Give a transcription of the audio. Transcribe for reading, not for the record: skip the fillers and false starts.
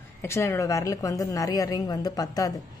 ஆக்சுவலாக என்னோடய விரலுக்கு வந்து நிறைய ரிங் வந்து பத்தாது.